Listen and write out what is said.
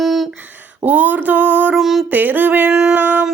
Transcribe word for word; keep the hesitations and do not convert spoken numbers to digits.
ஊர்தோறும் தெருவெல்லாம்.